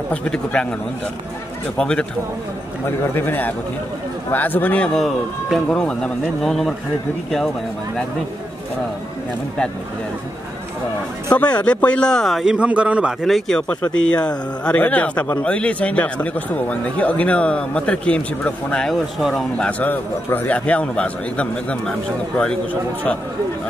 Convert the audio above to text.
पशुपतिको प्राङ्गण हो नि त, यो पवित्र ठाउँ हो। मैले गर्दै पनि आएको थिएँ। अब आज पनि अब त्यहाँ गरौँ भन्दा भन्दै 9 नम्बर खाली थियो कि क्या हो भनेर भनिरहेको थिएँ, तर त्यहाँ पनि प्याक भइसकेको रहेछ। र तपाईँहरूले पहिला इन्फर्म गराउनु भएको थिएन कि के हो पशुपति या आर्यघाट व्यवस्थापन? अहिले चाहिँ नि हामीले कस्तो भयो भनेदेखि अघि नै मात्रै केएमसीबाट फोन आयो र सर आउनु भएको छ, प्रहरी आफै आउनु भएको छ। एकदम एकदम हामीसँग प्रहरीको सपोर्ट छ।